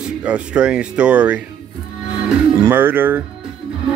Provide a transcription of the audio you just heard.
A strange story. Murder.